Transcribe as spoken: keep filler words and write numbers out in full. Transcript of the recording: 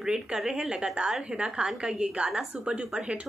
कर रहे हैं। लगातार हिना खान का ये गाना super duper hit.